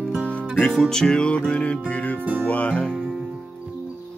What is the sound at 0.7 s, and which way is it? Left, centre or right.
Music, centre.